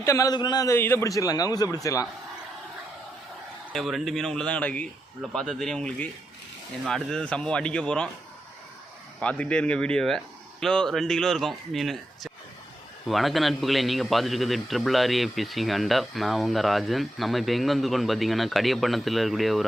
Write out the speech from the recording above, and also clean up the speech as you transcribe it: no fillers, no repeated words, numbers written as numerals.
மேலே தூக்கணும்னா அந்த இதை பிடிச்சிடலாம், கங்குசை பிடிச்சிடலாம். இப்போ ரெண்டு மீனும் உள்ளே தான் கிடக்கு. உள்ளே பார்த்தா தெரியும் உங்களுக்கு. நம்ம அடுத்தது சம்பவம் அடிக்க போகிறோம். பார்த்துக்கிட்டே இருங்க வீடியோவை. கிலோ 2 கிலோ இருக்கும் மீன். வணக்க நட்புகளை, நீங்கள் பார்த்துட்டு இருக்கிறது RRA fishing Hunter. நான் உங்கள் ராஜன். நம்ம இப்போ எங்கே வந்துருக்கோம்னு பார்த்தீங்கன்னா, கடியப்பட்டினத்தில் இருக்கக்கூடிய ஒரு